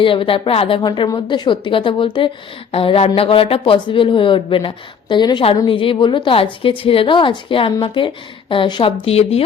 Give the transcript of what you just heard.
যাবে। তারপর আধা ঘন্টার মধ্যে সত্যি কথা বলতে রান্না করাটা পসিবল হয়ে উঠবে না। তাই জন্য শানু নিজেই বললো তো আজকে ছেড়ে দাও, আজকে আমাকে সব দিয়ে দিও।